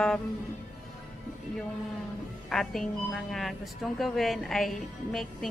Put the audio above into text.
Yung ating mga gustong gawin ay make things